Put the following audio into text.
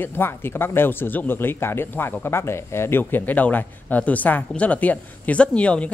Điện thoại thì các bác đều sử dụng được, lấy cả điện thoại của các bác để điều khiển cái đầu này từ xa cũng rất là tiện. Thì rất nhiều những.